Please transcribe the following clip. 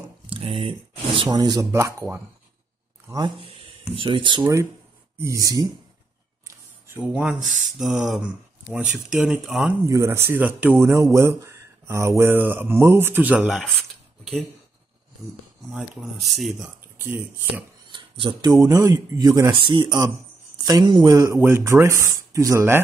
And this one is a black one. Alright, so it's very easy. So once you turn it on, you're gonna see the toner will move to the left. Okay, you might wanna see that. Okay, here the toner, you're gonna see a thing will drift to the left.